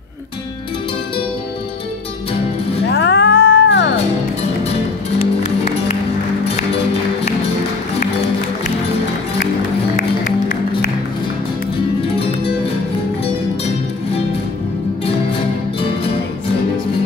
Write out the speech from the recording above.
(no speech)